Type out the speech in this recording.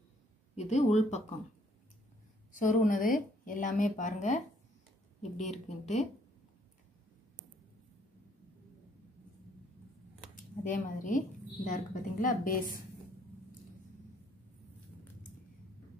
இது உள்பக்கம். சொருகுனது எல்லாமே பாருங்கள் எப்படி இருக்குன்ட்டு. அதே மாதிரி இந்த இருக்குது பார்த்தீங்களா பேஸ்.